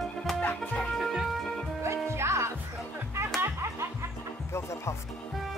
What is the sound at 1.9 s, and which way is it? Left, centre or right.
Music, right.